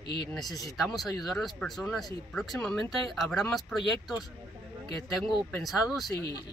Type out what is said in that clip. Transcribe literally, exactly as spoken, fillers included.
Y necesitamos ayudar a las personas y próximamente habrá más proyectos que tengo pensados y.